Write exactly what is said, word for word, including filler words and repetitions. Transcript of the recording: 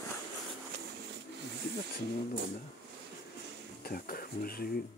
Двигаться неудобно. Так, мы живем.